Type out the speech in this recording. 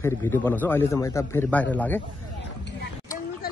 फेरि भिडियो बनाउँछु। अहिले चाहिँ म यता फेरि बाहिर लागेँ।